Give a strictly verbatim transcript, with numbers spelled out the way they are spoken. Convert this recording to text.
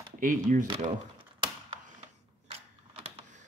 Eight years ago.